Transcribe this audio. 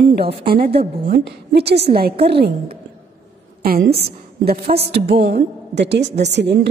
End of another bone which is like a ring. Hence, the first bone, that is the cylindrical.